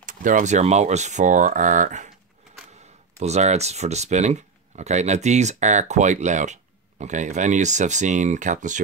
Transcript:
They're obviously our motors for our Bussards for the spinning. Okay, now these are quite loud. Okay, if any of you have seen Captain